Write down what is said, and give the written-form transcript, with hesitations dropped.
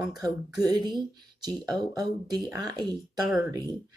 Code GOODIE, GOODIE 30.